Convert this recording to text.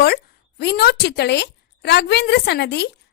Vinod Chitale, Raghavendra Sanadi.